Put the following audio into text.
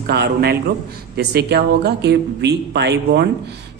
Carbonyl group, जिससे क्या होगा कि week pi bond.